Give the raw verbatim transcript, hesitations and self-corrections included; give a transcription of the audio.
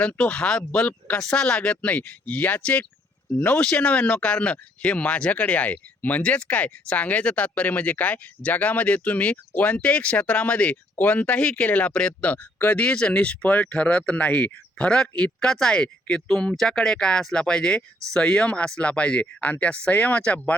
परंतु हा बल्ब कसा लागत नाही याचे नऊशे नव्याण्णव कारणं हे माझ्याकडे आहे. म्हणजेच काय सांगायचं तात्पर्य म्हणजे काय, जगामध्ये तुम्ही कोणत्याही क्षेत्रामध्ये कोणताही केलेला प्रयत्न कधीच निष्फळ ठरत नाही. फरक इतकाच आहे की तुमच्याकडे काय असला पाहिजे, संयम असला पाहिजे आणि त्या संयमाच्या बळा.